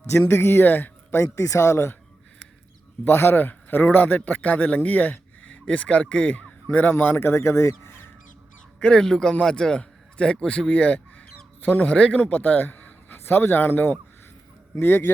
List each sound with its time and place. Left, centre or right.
0.3 s speech: left
1.1 s speech: left
3.0 s speech: left
7.0 s speech: left
7.3 s speech: left
8.8 s speech: left
9.0 s a man's voice: centre; by 13.1 s left
13.1 s a man's voice: left